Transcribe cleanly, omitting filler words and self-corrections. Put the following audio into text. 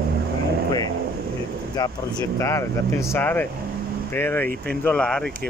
Comunque da progettare, da pensare per i pendolari che